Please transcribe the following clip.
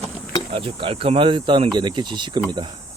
아주 깔끔하다는 게 느껴지실 겁니다.